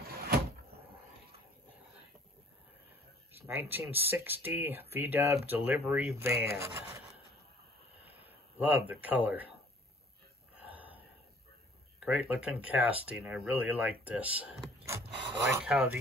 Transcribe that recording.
1960 VDub delivery van. Love the color. Great looking casting. I really like this. I like how